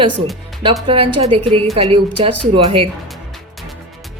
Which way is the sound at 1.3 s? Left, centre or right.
Centre.